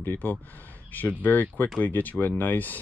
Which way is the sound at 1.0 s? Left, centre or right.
Left.